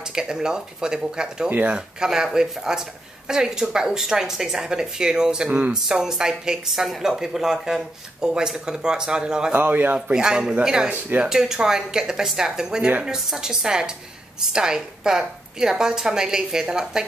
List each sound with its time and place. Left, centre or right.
0.1 s speech: centre
1.5 s a man's voice: right
2.0 s speech: centre
9.5 s a man's voice: right
9.9 s speech: centre
10.9 s a man's voice: right
11.2 s speech: centre